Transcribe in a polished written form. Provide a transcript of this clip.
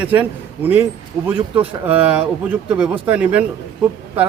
উনি উপযুক্ত ব্যবস্থা নেবেন খুব।